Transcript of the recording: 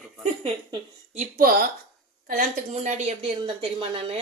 இப்போ கல்யாணத்துக்கு முன்னாடி எப்படி இருந்தேன் தெரியுமா? நான்.